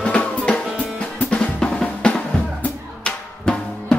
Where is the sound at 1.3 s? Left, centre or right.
Centre.